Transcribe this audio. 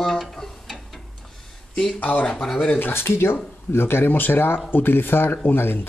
Y ahora, para ver el casquillo, lo que haremos será utilizar una linterna.